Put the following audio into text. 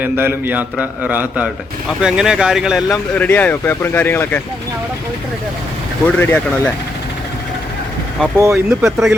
എന്തായാലും യാത്ര റാഹത്താകട്ടെ. അപ്പോൾ എങ്ങനെയാ കാര്യങ്ങളെല്ലാം റെഡിയായോ? പേപ്പറും കാര്യങ്ങളൊക്കെ പോയിട്ട് റെഡിയാക്കണം അല്ലേ? അപ്പോൾ ഇന്നിപ്പോൾ എത്ര കിലോ?